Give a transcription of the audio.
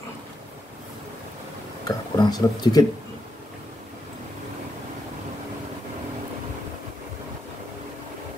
Agak kurang seret sedikit.